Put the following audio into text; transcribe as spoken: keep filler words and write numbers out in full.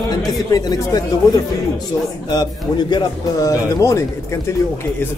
Anticipate and expect the weather for you. So uh, when you get up uh, in the morning, it can tell you, okay, is it